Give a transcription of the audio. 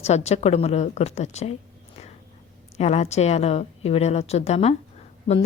సజ్జ కుడుములు గుర్తొచ్చాయి. ఎలా చేయాలో ఈ వీడియోలో చూద్దామా? ముందు.